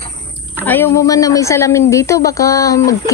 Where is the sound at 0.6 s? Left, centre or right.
Centre.